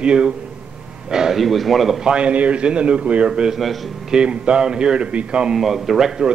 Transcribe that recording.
He was one of the pioneers in the nuclear business, came down here to become director of